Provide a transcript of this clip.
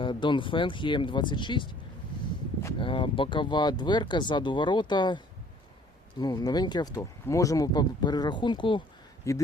Dongfeng EM26. Бокова дверка, ззаду ворота. Ну, новеньке авто. Можемо по перерахунку.